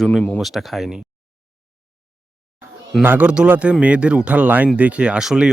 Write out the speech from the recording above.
জন্যই মোমোসটা খাইনি। নাগরদোলাতে মেয়েদের উঠার লাইন দেখে আসলেই।